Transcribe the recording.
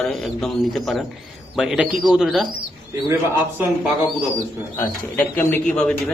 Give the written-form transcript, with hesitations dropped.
একদম নিতে পারেন। ভাই, এটা কি কবুতর এটা? এগুলো এবার আফসান বাঘা বুদাপেস্ট। আচ্ছা, এটা কেমনে কিভাবে দিবেন?